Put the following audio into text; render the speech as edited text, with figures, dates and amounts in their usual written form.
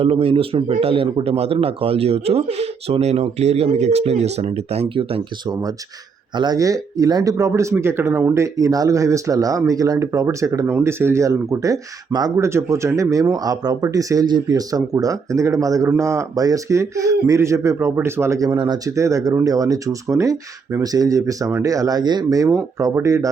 మీ investment పెట్టాలి అనుకుంటే మాత్రం నాకు కాల్ చేయొచ్చు. సో నేను క్లియర్గా మీకు ఎక్స్ప్లెయిన్ చేస్తానండి. Thank you, thank you so much. అలాగే ఇలాంటి ప్రాపర్టీస్ మీకు ఎక్కడైనా ఉండి, ఈ నాలుగు హైవేస్లలో మీకు ఇలాంటి ప్రాపర్టీస్ ఎక్కడైనా ఉండి సేల్ చేయాలనుకుంటే మాకు కూడా చెప్పొచ్చు అండి. మేము ఆ ప్రాపర్టీ సేల్ చేపిస్తాం కూడా. ఎందుకంటే మా దగ్గర ఉన్న బయర్స్కి మీరు చెప్పే ప్రాపర్టీస్ వాళ్ళకి ఏమైనా నచ్చితే దగ్గరుండి అవన్నీ చూసుకొని మేము సేల్ చేపిస్తామండి. అలాగే మేము ప్రాపర్టీ.